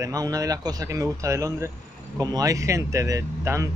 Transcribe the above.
Además, una de las cosas que me gusta de Londres, como hay gente de